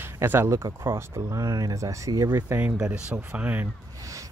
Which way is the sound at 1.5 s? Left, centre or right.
Right.